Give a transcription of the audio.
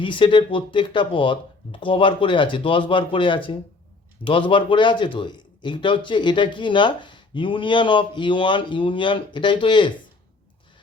B সেটের প্রত্যেকটা পদ কবার করে আছে? 10 বার করে আছে, 10 বার করে আছে। তো এইটা হচ্ছে, এটা কি না union of A one union, এটাই তো এস।